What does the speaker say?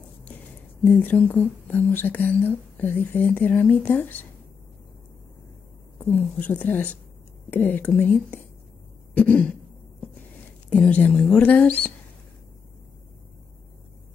Del tronco vamos sacando las diferentes ramitas, como vosotras creéis conveniente. Que no sean muy gordas.